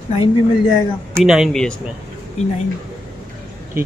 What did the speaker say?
9 भी मिल जाएगा। P9 भी है इसमें। P9। ठीक।